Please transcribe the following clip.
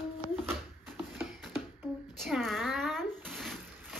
Bhutan.